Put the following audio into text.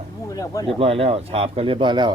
เรียบร้อยแล้ว ฉาบก็เรียบร้อยแล้ว